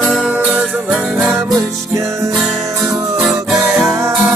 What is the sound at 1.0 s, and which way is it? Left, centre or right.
Music, centre.